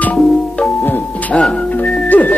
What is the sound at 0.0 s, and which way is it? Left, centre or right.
Music, left.